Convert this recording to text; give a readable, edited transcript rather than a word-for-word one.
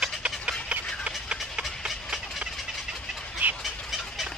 (no speech)